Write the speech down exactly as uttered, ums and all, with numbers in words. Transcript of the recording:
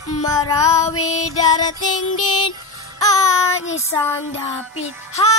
Marawi darating din ang isang dapit.